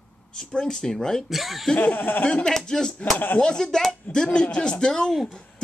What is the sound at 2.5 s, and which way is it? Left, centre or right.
Speech, centre.